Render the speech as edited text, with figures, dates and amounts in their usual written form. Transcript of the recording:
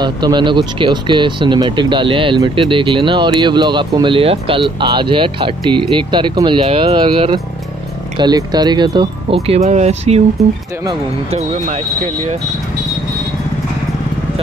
तो मैंने कुछ के उसके सिनेमैटिक डाले हैं हेलमेट के, देख लेना। और ये व्लॉग आपको मिलेगा कल, आज है 31 तारीख को मिल जाएगा, अगर कल 1 तारीख है तो। Okay bye bye, see you. मैं घूमते हुए माइक के लिए।